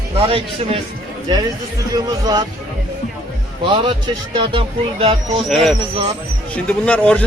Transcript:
Nar ekşimiz, cevizli sucuğumuz var. Baharat çeşitlerden pul biber, toz biberimiz var. Şimdi bunlar orijinal.